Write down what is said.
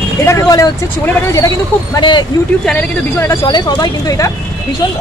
এটাকে বলে হচ্ছে ছোলে ভাটুরে, যেটা কিন্তু খুব মানে ইউটিউব চ্যানেলে কিন্তু ভীষণ এটা চলে, সবাই কিন্তু এটা ভীষণ।